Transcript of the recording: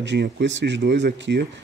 Com esses dois aqui.